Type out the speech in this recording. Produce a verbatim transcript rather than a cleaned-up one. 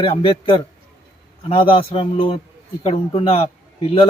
అంబేద్కర్ అనాథాశ్రమంలో ఇక్కడ ఉంటున్న పిల్లల.